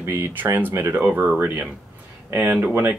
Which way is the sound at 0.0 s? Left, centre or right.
Right.